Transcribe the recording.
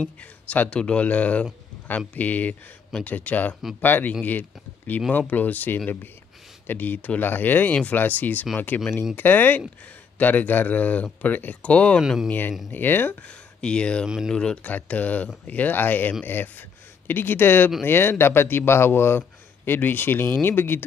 $1 hampir mencecah RM4.50 lebih. Jadi itulah ya, inflasi semakin meningkat gara-gara perekonomian ya. Ya, menurut kata ya IMF. Jadi kita ya dapati bahawa ya, duit syiling ini begitu.